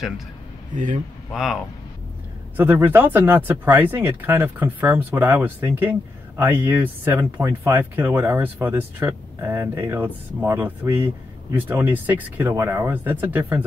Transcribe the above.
Yeah. Wow. So the results are not surprising. It kind of confirms what I was thinking. I used 7.5 kilowatt hours for this trip, and Adel's Model 3 used only 6 kilowatt hours. That's a difference.